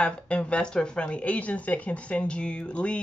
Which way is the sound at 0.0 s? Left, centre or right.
Left.